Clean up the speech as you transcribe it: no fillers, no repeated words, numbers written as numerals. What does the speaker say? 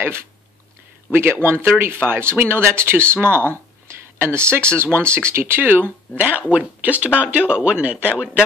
We get 135. So we know that's too small. And the 6 is 162. That would just about do it, wouldn't it? That